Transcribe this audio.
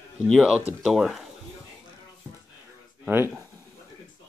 And you're out the door. Right?